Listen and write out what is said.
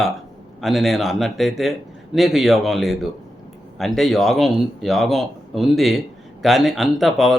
అని నేను అన్నట్టయితే నీకు యోగం లేదు. అంటే యోగం ఉంది కానీ అంత పవర్.